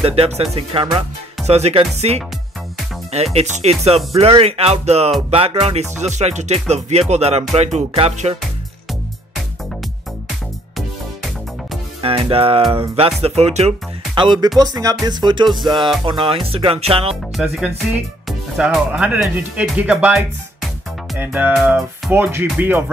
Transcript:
The depth sensing camera. So as you can see, it's blurring out the background. It's just trying to take the vehicle that I'm trying to capture. And that's the photo. I will be posting up these photos on our Instagram channel. So as you can see, it's 128 gigabytes and 4 GB of